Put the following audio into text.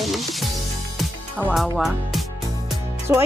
Kawawa. So,